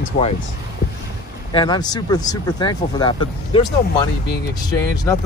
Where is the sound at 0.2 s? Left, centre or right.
Centre.